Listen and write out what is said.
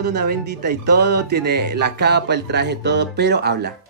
Una bendita y todo, tiene la capa, el traje, todo, pero habla.